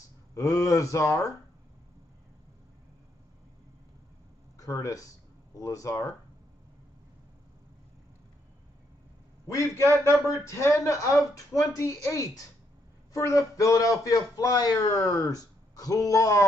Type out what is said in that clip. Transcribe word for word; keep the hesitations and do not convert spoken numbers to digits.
Lazar. Curtis Lazar. We've got number ten of twenty-eight for the Philadelphia Flyers, Claude.